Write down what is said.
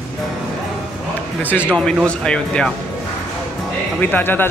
This is Domino's Ayodhya. अभी ताज़ा ताज़ा।